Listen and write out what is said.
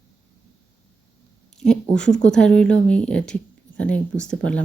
অসুর কোথায় রইল আমি ঠিক এখানে বুঝতে পারলাম।